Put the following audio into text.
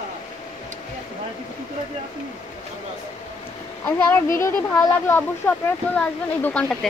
আচ্ছা, আমার ভিডিওটি ভালো লাগলে অবশ্যই আপনারা চলে আসবেন এই দোকানটাতে।